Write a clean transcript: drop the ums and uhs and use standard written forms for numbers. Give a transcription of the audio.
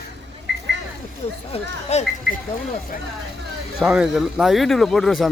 சாமி, நான் யூடியூப்பில் போட்டுருவேன் சாமி.